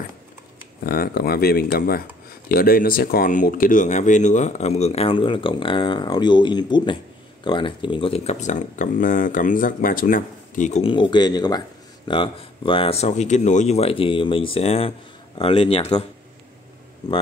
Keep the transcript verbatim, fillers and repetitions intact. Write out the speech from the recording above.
Đó, cổng a vê mình cắm vào. Thì ở đây nó sẽ còn một cái đường a vê nữa, à, một đường out nữa là cổng audio input này các bạn này, thì mình có thể cắm rằng cắm cắm jack ba chấm năm thì cũng ok nha các bạn. Đó, và sau khi kết nối như vậy thì mình sẽ à, lên nhạc thôi.